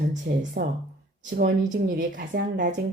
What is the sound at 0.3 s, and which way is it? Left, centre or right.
Speech, right.